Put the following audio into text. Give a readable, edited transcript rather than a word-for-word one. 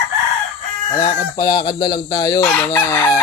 Palakad-palakad na lang tayo, mga.